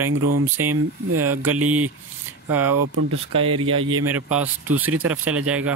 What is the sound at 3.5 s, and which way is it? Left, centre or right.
Speech, right.